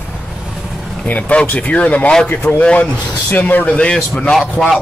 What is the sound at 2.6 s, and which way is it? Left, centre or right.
Speech, left.